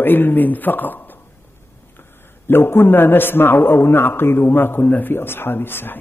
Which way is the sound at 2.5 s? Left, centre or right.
Left.